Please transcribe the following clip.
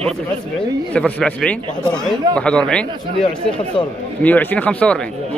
077 41 41 28 45 28 45.